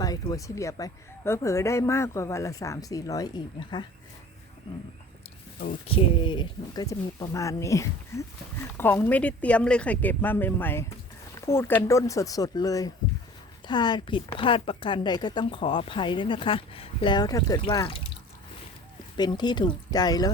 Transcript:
ไปถัวเฉลี่ยไปเผลอๆได้มากกว่าวันละ300-400อีกนะคะ โอเค มันก็จะมีประมาณนี้ ของไม่ได้เตรียมเลยค่ะเก็บมาใหม่ๆ พูดกันด้นสดๆเลย ถ้าผิดพลาดประการใดก็ต้องขออภัยด้วยนะคะ แล้วถ้าเกิดว่า เป็นที่ถูกใจแล้ว